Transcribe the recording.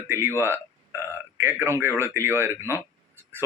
தெளிவாக கேட்குறவங்க எவ்வளோ தெளிவாக இருக்கணும்.